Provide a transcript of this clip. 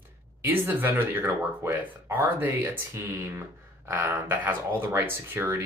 Is the vendor that you're going to work with, are they a team that has all the right security?